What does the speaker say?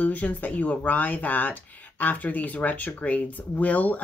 Conclusions that you arrive at after these retrogrades will